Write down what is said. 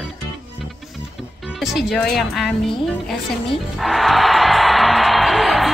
Si Joy ang aming SME.